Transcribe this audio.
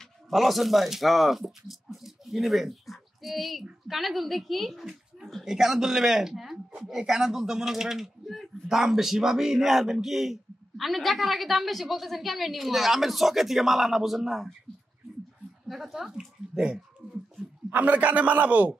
ভালো আছেন ভাই? হ্যাঁ। কি নেবেন? এই কানে দুল দেখি। এই কানের দুল নেবেন? হ্যাঁ। এই কানের দুল তো মনে করেন দাম বেশি ভাবি, নিয়ে আসবেন কি? আপনি দেখার আগে দাম বেশি বলতেছেন, কেমনে নিব? আমার চোখে থেকে মাল আনা, বুঝেন না? দেখো তো। দেখ আপনার কানে মানাবো।